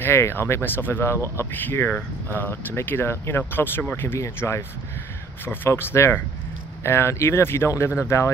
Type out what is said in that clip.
Hey, I'll make myself available up here to make it a closer, more convenient drive for folks there. And even if you don't live in the valley,